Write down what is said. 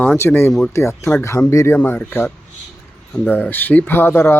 ஆஞ்சநேய மூர்த்தி அத்தனை காம்பீரியமாக இருக்கார். அந்த ஸ்ரீபாதரா.